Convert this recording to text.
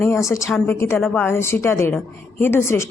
आणि असं छानपैकी त्याला शिट्या देणं ही दुसरी.